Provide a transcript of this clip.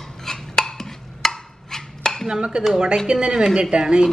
നമുക്കിത് ഉടയ്ക്കുന്നതിന് വേണ്ടിയിട്ടാണ് ഈ